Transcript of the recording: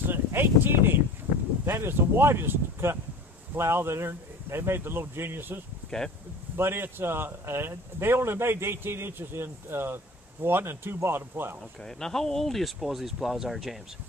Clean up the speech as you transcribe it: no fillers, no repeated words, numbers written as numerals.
It's an 18-inch. That is the widest cut plow that they made, the little geniuses. Okay. But it's they only made the 18 inches in one and two bottom plows. Okay. Now, how old do you suppose these plows are, James?